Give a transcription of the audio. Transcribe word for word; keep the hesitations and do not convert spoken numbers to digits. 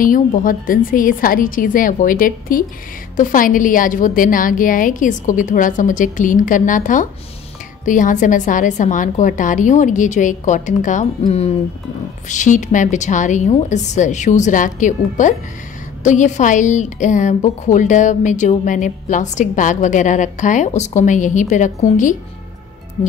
हूँ। बहुत दिन से ये सारी चीज़ें अवॉइडेड थी, तो फाइनली आज वो दिन आ गया है कि इसको भी थोड़ा सा मुझे क्लीन करना था। तो यहाँ से मैं सारे सामान को हटा रही हूँ और ये जो एक कॉटन का शीट मैं बिछा रही हूँ इस शूज़ रैक के ऊपर। तो ये file book holder में जो मैंने प्लास्टिक बैग वगैरह रखा है उसको मैं यहीं पे रखूँगी।